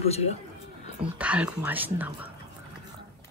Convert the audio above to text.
보여줘요? 달고 맛있나 봐.